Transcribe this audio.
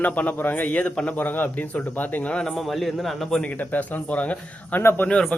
என்ன பண்ண போறாங்க, ஏது பண்ண போறாங்க அப்படின்னு சொல்லிட்டு பாத்தீங்கன்னா நம்ம மல்லி வந்து அன்னபூர்ணி கிட்ட பேசலாம்னு போறாங்க. அன்னபூர்ணி ஒரு பக்கம்.